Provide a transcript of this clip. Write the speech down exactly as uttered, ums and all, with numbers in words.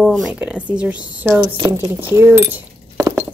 Oh my goodness, these are so stinking cute.